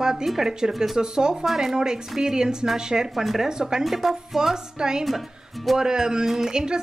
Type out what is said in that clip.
சப்பாத்தி கிடச்சிருக்கு. So so for என்னோட experience நான் ஷேர் பண்ணுறேன். ஸோ கண்டிப்பாக ஃபர்ஸ்ட் டைம் ஒரு இன்ட்ரெஸ்ட்.